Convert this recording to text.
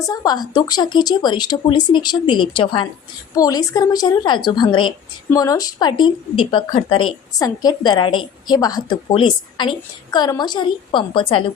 वाहतूक शाखेचे वरिष्ठ पोलीस निरीक्षक दिलीप चव्हाण, पोलीस कर्मचारी राजू भांगरे, मनोज पाटील, दीपक खडतरे, संकेत दराडे हे वाहतूक पोलीस आणि कर्मचारी पंप चालक.